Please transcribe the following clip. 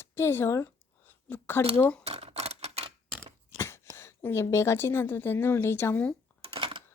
스페셜 루카리오, 이게 메가진화도 되는 리자몽.